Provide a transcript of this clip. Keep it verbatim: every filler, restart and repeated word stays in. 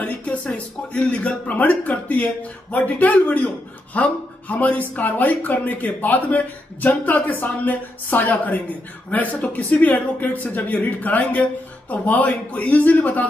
तरीके से इसको इलीगल प्रमाणित करती है, वह डिटेल वीडियो हम हमारी इस कार्रवाई करने के बाद में जनता के सामने साझा करेंगे। वैसे तो किसी भी एडवोकेट से जब ये रीड कराएंगे तो वह इनको इजीली बता।